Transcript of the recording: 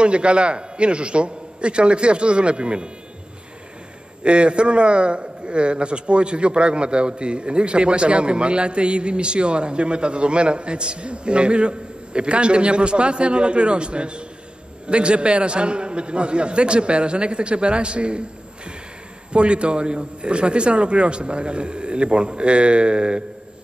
Και καλά είναι σωστό. Έχει ξαναλεχθεί αυτό, δεν θέλω να επιμείνω. Θέλω να σας πω έτσι δύο πράγματα, ότι ενήργησε απόλυτα νόμιμα. Μιλάτε ήδη μισή ώρα. Και με τα δεδομένα. Έτσι. Νομίζω, κάντε μια προσπάθεια να ολοκληρώσετε. Δεν ξεπέρασαν. Δεν ξεπέρασαν. Έχετε ξεπεράσει πολύ το όριο. Προσπαθήστε να ολοκληρώσετε, παρακαλώ. Λοιπόν,